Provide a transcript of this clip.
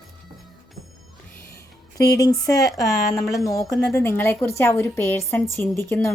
Readings നമ്മൾ നോക്കുന്നത് നിങ്ങളെക്കുറിച്ച് ആ ഒരു പേഴ്സൺ ചിന്തിക്കുന്നുണ്ട്.